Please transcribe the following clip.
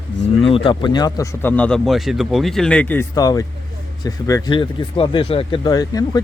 Ну, та понятно, що там треба може ще й дополнительний якийсь ставити. Чи як є такі склади, що я кидають. Ні, ну хоч.